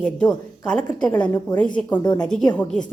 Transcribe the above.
ಎದ್ದು ಕಾಲಕೃತ್ಯಗಳನ್ನು ಪೂರೈಸಿಕೊಂಡು ನದಿಗೆ ಹೋಗಿ.